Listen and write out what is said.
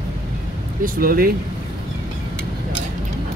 Eat slowly.